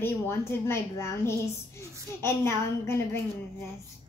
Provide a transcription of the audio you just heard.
They wanted my brownies, and now I'm gonna bring this.